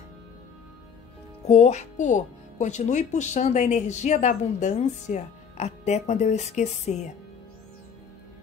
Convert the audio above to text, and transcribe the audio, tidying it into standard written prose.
Corpo, continue puxando a energia da abundância até quando eu esquecer.